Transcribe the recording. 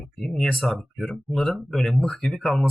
Niye sabitliyorum? Bunların böyle mıh gibi kalması.